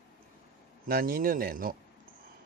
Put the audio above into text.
なにぬねの。